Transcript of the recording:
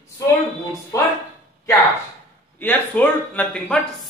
Sold goods for cash. Here sold nothing but